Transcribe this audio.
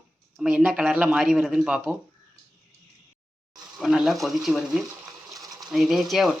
நம்ம என்ன கலரில் மாறி வருதுன்னு பார்ப்போம். இப்போ நல்லா கொதித்து வருது. எதேச்சியாக.